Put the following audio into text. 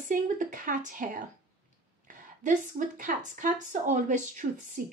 Seeing with the cat here, this with cats, cats are always truth seekers.